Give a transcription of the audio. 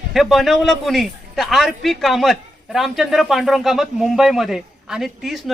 हे बनवलं कुणी? तर RP Kamat, Ramchandra Pandurang Kamat, मुंबईमध्ये. आणि 30.